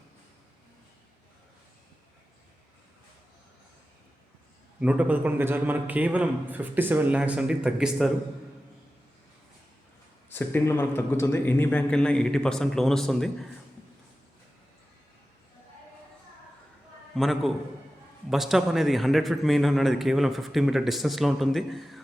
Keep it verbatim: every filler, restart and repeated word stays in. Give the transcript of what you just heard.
నూట పదకొండు గజాలు మనకు కేవలం ఫిఫ్టీ సెవెన్ ల్యాక్స్ అండి, తగ్గిస్తారు. సిట్టింగ్లో మనకు తగ్గుతుంది. ఎనీ బ్యాంక్ వెళ్ళినా eighty percent loan వస్తుంది. మనకు బస్ స్టాప్ అనేది hundred feet main road అనేది కేవలం ఫిఫ్టీ మీటర్ డిస్టెన్స్లో ఉంటుంది.